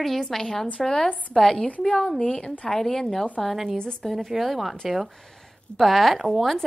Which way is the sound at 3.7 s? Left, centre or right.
Centre.